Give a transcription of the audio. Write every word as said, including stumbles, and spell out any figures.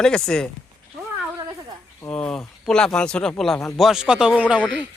অনেক গেছে। ও পোলা পান, ছোট পোলা পান। বয়স কত হবে মোটামুটি?